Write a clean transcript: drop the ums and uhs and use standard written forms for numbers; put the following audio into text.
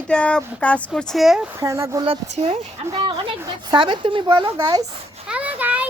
এটা কাজ করছে, ফেনা গোলাচ্ছে। আমরা অনেক সাবের, তুমি বলো guys. Hello guys.